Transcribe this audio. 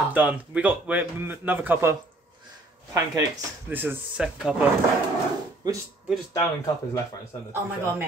Done. We got another cuppa. Pancakes. This is second cuppa. We're just down in cuppas left, right, and centre. Oh my god, mate.